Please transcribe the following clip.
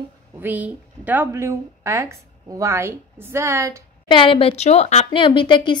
V W X Y Z। प्यारे बच्चों, आपने अभी तक की